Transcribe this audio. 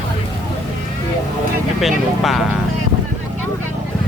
นี่เป็นหมูป่า